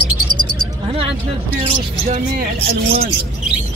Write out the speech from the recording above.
هنا عندنا ال perroche في جميع الألوان.